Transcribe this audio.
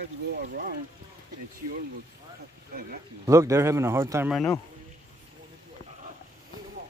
Go around and she almost had an accident. Look, they're having a hard time right now.